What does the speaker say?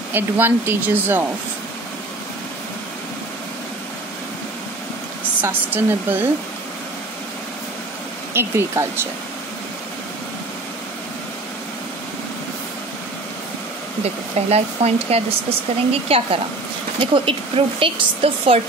Advantages of sustainable agriculture. देखो पहला एक पॉइंट क्या डिस्कस करेंगे, क्या करा। देखो, it protects the